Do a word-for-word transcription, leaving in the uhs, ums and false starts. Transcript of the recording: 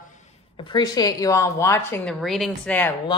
Appreciate you all watching the reading today. I love